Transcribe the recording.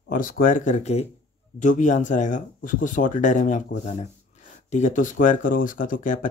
और स्क्वायर करके जो भी आंसर आएगा उसको सॉर्टेड एरे में आपको बताना है, ठीक है। तो स्क्वायर करो उसका तो क्या?